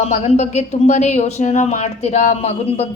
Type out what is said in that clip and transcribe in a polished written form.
ಮಗನ ಬಗ್ಗೆ ತುಂಬಾನೇ ಯೋಚನೆನ ಮಾಡ್ತೀರಾ, ಮಗನ ಬಗ್ಗೆ.